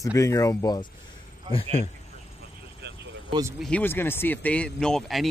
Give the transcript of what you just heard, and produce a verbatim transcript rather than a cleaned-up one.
To being your own boss. Was he was going to see if they know of any.